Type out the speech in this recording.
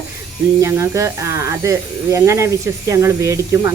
ഞങ്ങൾക്ക് അത് എങ്ങനെ വിശ്വസിച്ച് ഞങ്ങൾ മേടിക്കും?